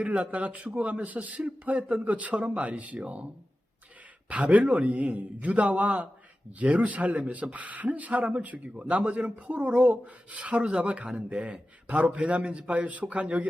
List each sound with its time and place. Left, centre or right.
0.0 s speech: right
4.3 s speech: right